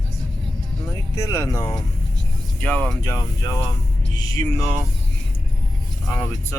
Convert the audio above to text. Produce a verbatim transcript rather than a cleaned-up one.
No i tyle no. Działam, działam, działam. Zimno. A ma być co?